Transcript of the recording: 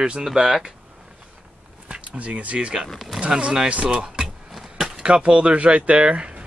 Here's in the back. As you can see, he's got tons of nice little cup holders right there.